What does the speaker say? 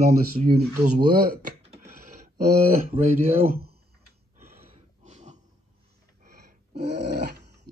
On this unit does work. Radio.